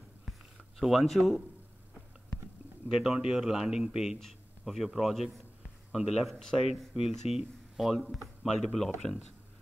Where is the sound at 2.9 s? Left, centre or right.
Centre.